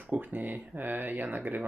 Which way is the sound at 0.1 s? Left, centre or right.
Right.